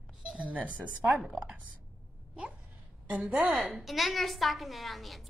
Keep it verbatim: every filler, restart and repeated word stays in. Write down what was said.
And this is fiberglass. Yep. And then... And then they're stocking it on the inside.